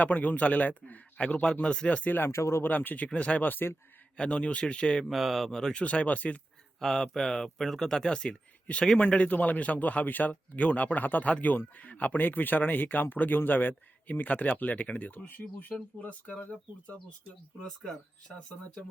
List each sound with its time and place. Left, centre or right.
0.0 s a man's voice: left
2.0 s speech: left
2.3 s speech: left
2.6 s a man's voice: left
4.2 s speech: centre
5.0 s speech: centre
5.5 s speech: centre
5.8 s a man's voice: left
6.7 s a man's voice: centre
17.6 s a man's voice: centre